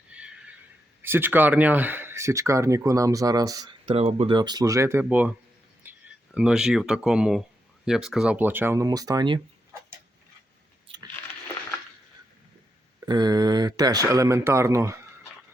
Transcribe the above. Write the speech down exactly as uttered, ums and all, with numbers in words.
Січкарня. Січкарнику нам зараз треба буде обслужити, бо ножі в такому, я б сказав, плачевному стані. Е, теж елементарно.